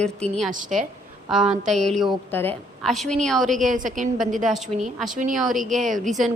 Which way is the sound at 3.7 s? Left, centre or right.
Right.